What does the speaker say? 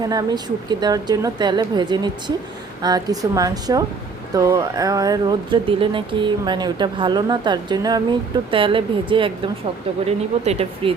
এখানে আমি শুটকি দেওয়ার জন্য তেলে ভেজে নিচ্ছি কিছু মাংস। তো রোদ্রে দিলে নাকি মানে ওটা ভালো না, তার জন্য আমি একটু তেলে ভেজে একদম শক্ত করে নিব। তো এটা ফ্রিজ।